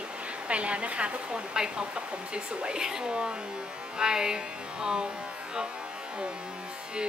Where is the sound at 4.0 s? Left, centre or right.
Centre.